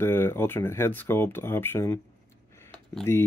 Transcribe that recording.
The alternate head sculpt option. The